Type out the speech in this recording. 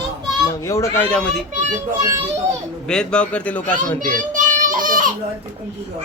मग एवढं काय त्यामध्ये? भेदभाव करते लोक असं म्हणते.